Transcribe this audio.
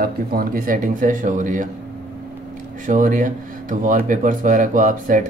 आपकी फ़ोन की सेटिंग्स है, शो हो रही है, शो हो रही है। तो वॉलपेपर्स वगैरह को आप सेट।